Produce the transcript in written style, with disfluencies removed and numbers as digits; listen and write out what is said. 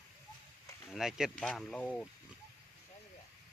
ណៃចិត្តបានលោត។